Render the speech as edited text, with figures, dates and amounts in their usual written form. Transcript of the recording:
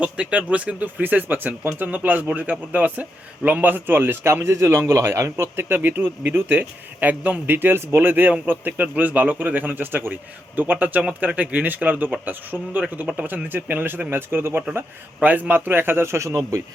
প্রত্যেকটা ড্রেস কিন্তু free size পাচ্ছেন, 55 প্লাস বডির কাপড় দেওয়া আছে, লম্বা আছে 44। কামিজের যে লংগুলো হয়, আমি প্রত্যেকটা ভিডিওতে একদম ডিটেলস বলে দিই এবং প্রত্যেকটা ড্রেস ভালো করে দেখানোর চেষ্টা করি। দোপাট্টা চমৎকার একটা গ্রিনিশ কালার দোপাট্টা, সুন্দর একটা দোপাট্টা পাচ্ছেন, নিচের প্যানেলের সাথে ম্যাচ করে দোপাট্টাটা। প্রাইস মাত্র 1690।